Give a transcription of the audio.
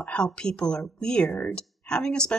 How people are weird, having a special